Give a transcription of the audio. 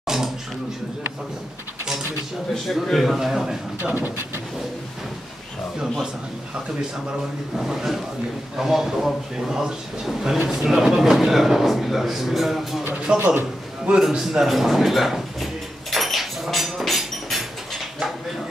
Teşekkür ederim. Tamam. Yok varsa Hakkı Bey sen beraber Tamam. Orada hazır. Hani bismillah. Bismillah. Bismillah. Bismillahirrahmanirrahim. Tafaddalu. Buyurun, bismillahirrahmanirrahim. Bismillah.